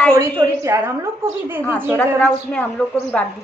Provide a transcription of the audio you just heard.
थोड़ी थोड़ी प्यार हम लोग को भी दे दीजिए। थोड़ा थोड़ा उसमें हम लोग को भी बांट।